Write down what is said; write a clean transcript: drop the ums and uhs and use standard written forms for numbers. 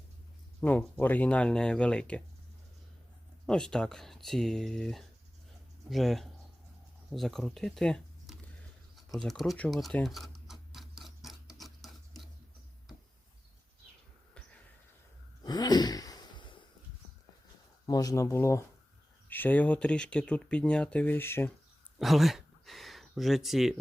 Ну, оригінальне велике. Ось так. Ці вже закрутити, позакручувати. Можна було ще його трішки тут підняти вище, але вже ці.